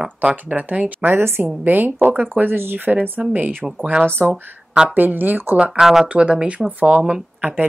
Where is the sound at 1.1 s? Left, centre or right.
Right.